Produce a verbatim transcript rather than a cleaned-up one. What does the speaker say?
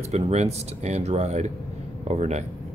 It's been rinsed and dried overnight.